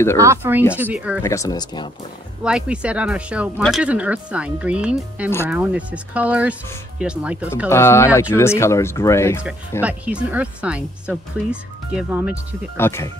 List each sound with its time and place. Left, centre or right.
0.2 s speech: centre
1.2 s speech: centre
2.4 s speech: centre
7.7 s speech: centre
9.8 s speech: centre
12.7 s speech: centre